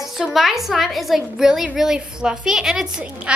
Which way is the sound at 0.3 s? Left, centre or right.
Centre.